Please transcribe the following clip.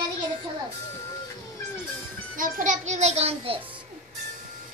Gotta get a pillow. Now put up your leg on this.